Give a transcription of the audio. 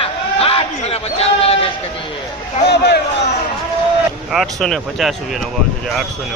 850 રૂપિયા લખેશ કે. 850 રૂપિયાનો ભાવ છે, 800.